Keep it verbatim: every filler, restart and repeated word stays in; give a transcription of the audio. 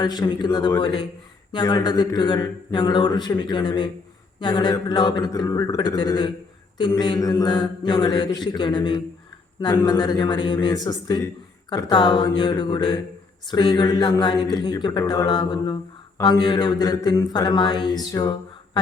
ക്ഷമിക്കുന്നത് പോലെ ഞങ്ങളുടെ തെറ്റുകൾ ഞങ്ങളോട് ക്ഷമിക്കണമേ. ഞങ്ങളെ പ്രലോഭനത്തിൽ ഉൾപ്പെടുത്തരുതേ, തിന്മയിൽ നിന്ന് ഞങ്ങളെ രക്ഷിക്കണമേ. നന്മ നിറഞ്ഞ മറിയമേ സ്വസ്തി, കർത്താവ് അങ്ങയുടെ കൂടെ, സ്ത്രീകളിൽ അങ്ങ് അനുഗ്രഹിക്കപ്പെട്ടവളാകുന്നു. അങ്ങയുടെ ഉദരത്തിൻ ഫലമായി ഈശോ.